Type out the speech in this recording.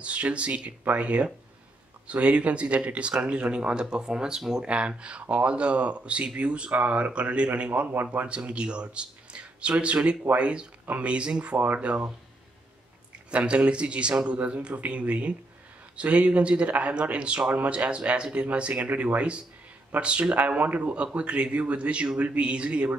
Still see it by here. So here you can see that it is currently running on the performance mode and all the CPUs are currently running on 1.7 gigahertz. So it's really quite amazing for the Samsung Galaxy G7 2015 variant. So here you can see that I have not installed much as it is my secondary device, but still I want to do a quick review with which you will be easily able